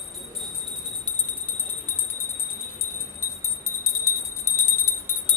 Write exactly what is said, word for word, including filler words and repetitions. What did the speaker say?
(no speech)